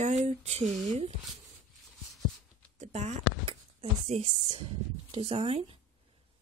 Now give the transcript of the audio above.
Go to the back, there's this design.